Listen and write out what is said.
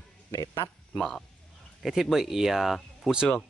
để tắt mở cái thiết bị phun sương.